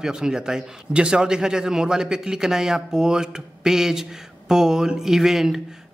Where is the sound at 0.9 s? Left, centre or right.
Right.